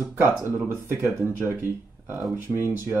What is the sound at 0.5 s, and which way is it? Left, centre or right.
Speech, right.